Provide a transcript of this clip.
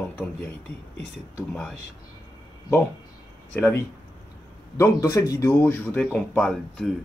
Entendre vérité et c'est dommage. Bon, c'est la vie. Donc dans cette vidéo, je voudrais qu'on parle de